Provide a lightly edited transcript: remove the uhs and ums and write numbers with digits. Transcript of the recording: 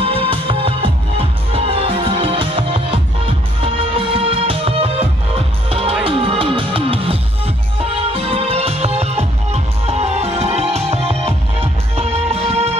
(no speech)